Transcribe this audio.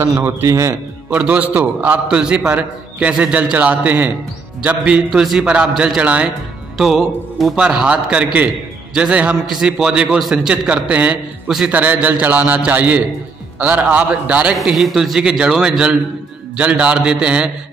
होती हैं। और दोस्तों, आप तुलसी पर कैसे जल चढ़ाते हैं? जब भी तुलसी पर आप जल चढ़ाएं तो ऊपर हाथ करके, जैसे हम किसी पौधे को सिंचित करते हैं उसी तरह जल चढ़ाना चाहिए। अगर आप डायरेक्ट ही तुलसी के जड़ों में जल डाल देते हैं।